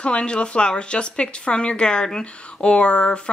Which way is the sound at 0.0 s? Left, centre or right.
Left.